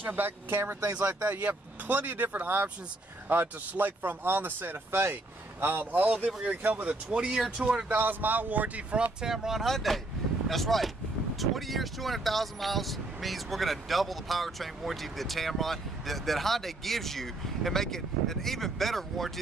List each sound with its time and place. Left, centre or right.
0.0 s speech: right
0.8 s speech: right
7.1 s speech: centre
7.9 s speech: right
9.2 s speech: centre
9.7 s speech: centre